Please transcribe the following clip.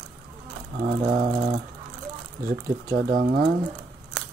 Ada drip tip cadangan.